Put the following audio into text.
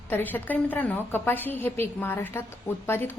तर शेतकरी मित्रांनो, कपाशी हे पीक महाराष्ट्रात उत्पादित.